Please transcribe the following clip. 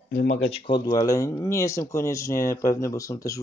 Wymagać kodu, ale nie jestem koniecznie pewny, bo są też.